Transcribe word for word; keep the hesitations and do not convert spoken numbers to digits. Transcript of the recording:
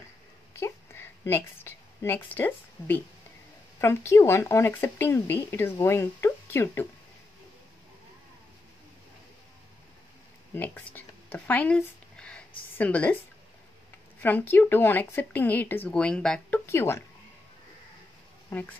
Okay. Next, next is B. From Q one on accepting B, it is going to Q two. Next, the final symbol is from Q two on accepting A, it is going back to Q one. On